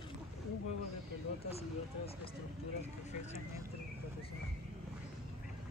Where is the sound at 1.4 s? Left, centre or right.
Centre.